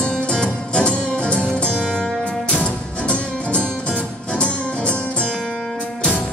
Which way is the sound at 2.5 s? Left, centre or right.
Left.